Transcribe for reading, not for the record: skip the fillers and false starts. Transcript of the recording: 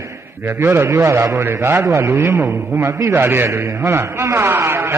ဒီပြောတော့ပြောရတာပေါ့လေဒါကသူကလိုရင်းမဟုတ်ဘူးဟိုမှာသိတာလေးကလိုရင်းဟုတ်လား။ မှန်ပါ။